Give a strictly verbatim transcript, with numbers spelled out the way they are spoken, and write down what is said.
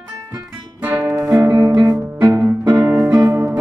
(no speech)